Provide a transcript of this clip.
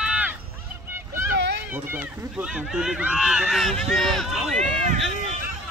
Quarterback keeper, Cantu looking for somebody to the right side.